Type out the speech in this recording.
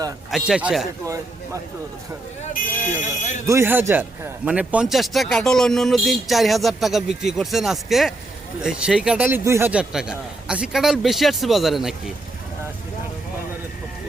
আচ্ছা আচ্ছা, 2000, মানে 50টা কাঁঠাল অন্য অন্য দিন 4000 টাকা বিক্রি করছেন, আজকে সেই কাঁঠালই 2000 টাকা। আজকে কাঁঠাল বেশি আসছে বাজারে নাকি?